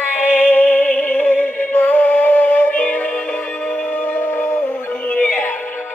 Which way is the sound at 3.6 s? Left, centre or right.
Left.